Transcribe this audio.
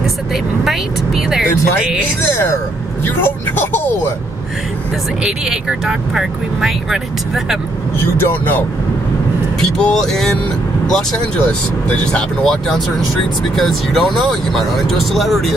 They said they might be there today. They might be there. You don't know. This 80-acre dog park, we might run into them. You don't know. People in Los Angeles, they just happen to walk down certain streets because you don't know. You might run into a celebrity.